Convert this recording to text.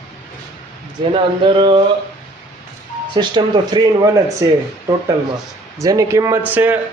જેના અંદર સિસ્ટમ તો 3 in 1 જ છે ટોટલમાં, જેની કિંમત છે.